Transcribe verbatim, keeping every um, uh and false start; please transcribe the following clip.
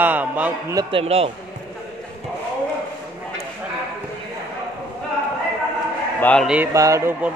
ម៉ោងភ្លឹបតែម្ដង។ បាល់នេះបាល់ដូង។